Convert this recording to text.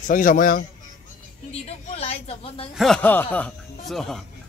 生意怎么样？你都不来，怎么能？是吧？